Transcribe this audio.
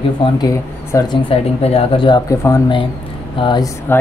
Phone के searching setting पे जाकर जो आपके फ़ोन में इस।